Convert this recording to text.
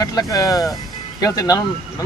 ಕಟ್ಲಕ್ಕೆ ಕೇಳ್ತೀನಿ ನಾನು.